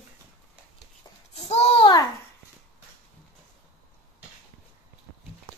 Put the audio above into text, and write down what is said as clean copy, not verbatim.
4.